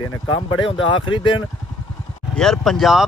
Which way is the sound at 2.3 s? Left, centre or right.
Centre.